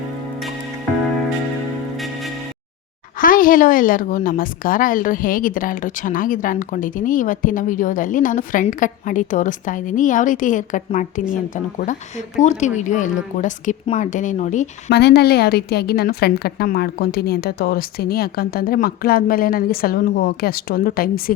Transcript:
Hi, hello, ಎಲ್ಲರಿಗೂ ನಮಸ್ಕಾರ. ಎಲ್ಲರೂ ಹೇಗಿದ್ದೀರಾ? ಎಲ್ಲರೂ ಚೆನ್ನಾಗಿದ್ದೀರಾ ಅಂದ್ಕೊಂಡಿದ್ದೀನಿ. ಇವತ್ತಿನ ವಿಡಿಯೋದಲ್ಲಿ ನಾನು ಫ್ರಂಟ್ ಕಟ್ ಮಾಡಿ ತೋರಿಸ್ತಾ ಇದ್ದೀನಿ. ಯಾವ ರೀತಿ ಹೇರ್ ಕಟ್ ಮಾಡ್ತೀನಿ ಅಂತಲೂ ಕೂಡ ಪೂರ್ತಿ ವಿಡಿಯೋ ಎಲ್ಲೂ ಕೂಡ ಸ್ಕಿಪ್ ಮಾಡ್ದೇನೆ ನೋಡಿ. ಮನೆಯಲ್ಲೇ ಯಾವ ರೀತಿಯಾಗಿ ನಾನು ಫ್ರಂಟ್ ಕಟ್ನ ಮಾಡ್ಕೊತೀನಿ ಅಂತ ತೋರಿಸ್ತೀನಿ. ಯಾಕಂತಂದರೆ ಮಕ್ಕಳಾದಮೇಲೆ ನನಗೆ ಸಲೂನ್ಗೆ ಹೋಗೋಕ್ಕೆ ಅಷ್ಟೊಂದು ಟೈಮ್.